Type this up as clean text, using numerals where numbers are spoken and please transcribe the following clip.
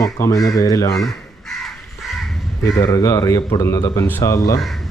മക്കാം എന്ന പേരിലാണ് ഈ ദർഗ അറിയപ്പെടുന്നത്. അപ്പം ഇൻഷാ അല്ലാഹ്.